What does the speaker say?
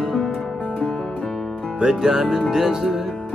The Diamond Desert.